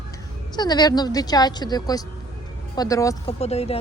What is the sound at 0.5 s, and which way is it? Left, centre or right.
Speech, centre.